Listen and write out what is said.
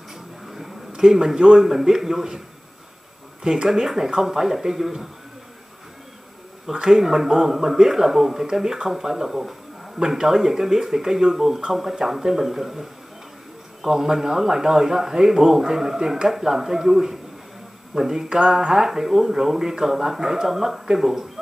Khi mình vui mình biết vui thì cái biết này không phải là cái vui. Khi mình buồn mình biết là buồn thì cái biết không phải là buồn. Mình trở về cái biết thì cái vui buồn không có chạm tới mình được nữa. Còn mình ở ngoài đời đó, hễ buồn thì mình tìm cách làm cho vui. Mình đi ca hát, đi uống rượu, đi cờ bạc để cho mất cái buồn.